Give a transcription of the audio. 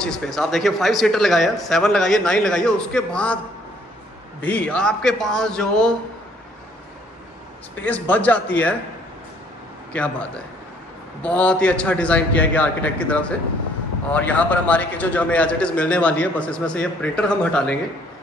Space. आप देखिए 5 seater लगाया, 7 लगाइए, 9 लगाइए, उसके बाद भी आपके पास जो स्पेस बच जाती है, क्या बात है। बहुत ही अच्छा डिज़ाइन किया गया आर्किटेक्ट की तरफ से। और यहाँ पर हमारी किचन जो हमें as it is मिलने वाली है, बस इसमें से ये प्रिंटर हम हटा लेंगे।